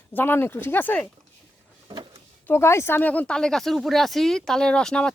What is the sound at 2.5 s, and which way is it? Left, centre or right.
Speech, left.